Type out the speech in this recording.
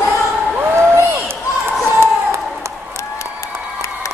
Pete Archer!